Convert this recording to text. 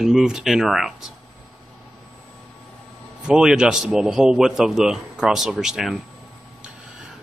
Moved in or out. Fully adjustable, the whole width of the crossover stand.